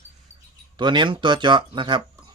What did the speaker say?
ตัวเน้นตัวเจาะนะครับ